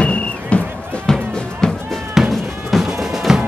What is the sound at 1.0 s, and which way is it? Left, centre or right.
Music, centre.